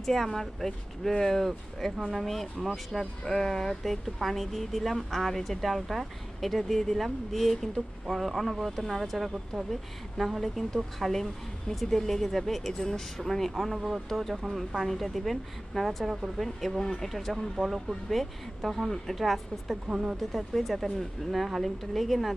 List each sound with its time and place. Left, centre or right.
0.0 s speech: centre
19.9 s speech: centre
20.3 s speech: centre